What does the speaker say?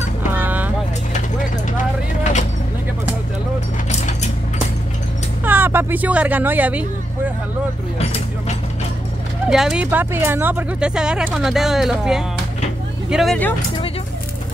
Ah. Vaya, y después que estás arriba, tienes que pasarte al otro. Ah, Papi Sugar ganó, ya vi. Y después al otro y así, ¿sí o no? Ya vi, papi ganó porque usted se agarra con los dedos de los pies. Quiero ver yo, quiero ver yo.